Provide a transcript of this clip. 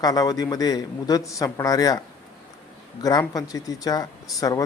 कालावधीमध्ये मुदत संपणाऱ्या ग्रामपंचायतीच्या सर्व.